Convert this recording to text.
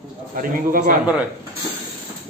Hari Minggu kapan? Desember ya?